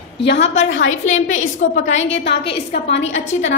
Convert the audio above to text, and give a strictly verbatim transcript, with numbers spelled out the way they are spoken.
यहाँ पर high flame पे इसको पकाएंगे ताकि इसका पानी अच्छी तरह।